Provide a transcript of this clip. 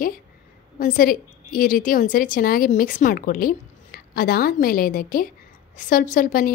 ಒಂದ್ಸರಿ ಈ ರೀತಿ ಒಂದ್ಸರಿ ಚೆನ್ನಾಗಿ ಮಿಕ್ಸ್ ಮಾಡಿಕೊಳ್ಳಿ. ಅದಾದಮೇಲೆ ಇದಕ್ಕೆ ಸ್ವಲ್ಪ ಸ್ವಲ್ಪನೇ.